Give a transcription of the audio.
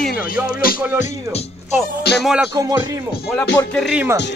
Yo hablo colorido. Oh, me mola como rimo, mola porque rima.